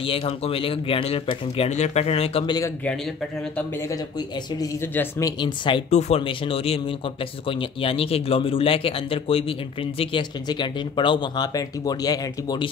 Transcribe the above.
ये हमको मिलेगा granular pattern. Granular pattern हमें कब मिलेगा? ग्रैनुलर पैटर्न हमें तब मिलेगा जब कोई ऐसी डिजीज हो जिसमें इंसाइटू फॉर्मेशन हो रही है इम्यून कॉम्प्लेक्सेस को, यानी कि ग्लोमेरुला के अंदर कोई भी इंट्रिंसिक या एक्सट्रिंसिक एंटीजन पड़ा हो, वहाँ पे एंटीबॉडी आए, एंटीबॉडी।